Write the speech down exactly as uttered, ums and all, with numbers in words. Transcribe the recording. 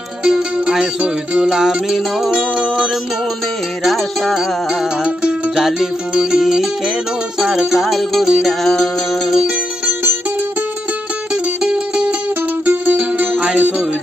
I Saidul আমিনর মনের আশা জালিপুরি কেন সরকার গইলা। I.